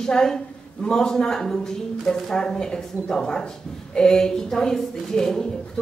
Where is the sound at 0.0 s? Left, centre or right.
Centre.